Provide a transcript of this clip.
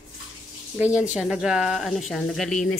Ganyan siya, nagalinis.